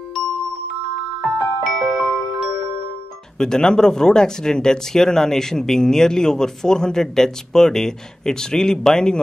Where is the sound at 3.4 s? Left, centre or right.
Left.